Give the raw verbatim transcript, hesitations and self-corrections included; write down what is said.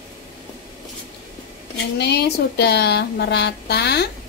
Ini sudah merata.